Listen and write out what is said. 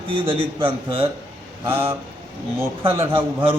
दलित panther हा मोठा लढा उभारू.